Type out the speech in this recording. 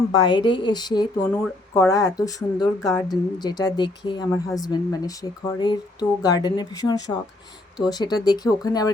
বাইরে এসে তনুর করা এত সুন্দর গার্ডেন, যেটা দেখে আমার হাজব্যান্ড মানে শেখরের তো গার্ডেনের ভীষণ শখ, তো সেটা দেখে ওখানে আবার।